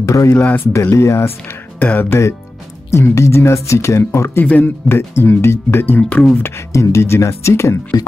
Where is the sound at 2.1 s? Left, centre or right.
Left.